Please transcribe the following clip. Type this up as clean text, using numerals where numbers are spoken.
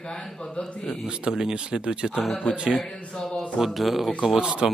Наставление следовать этому пути под руководством.